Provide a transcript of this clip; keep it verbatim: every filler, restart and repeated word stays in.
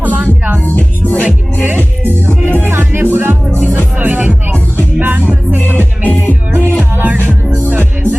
Falan biraz hoşumuza gitti. Şimdi bir tane burrata pizza söyledik. Ben prosecco denemek istiyorum. Çağlar da söyledi.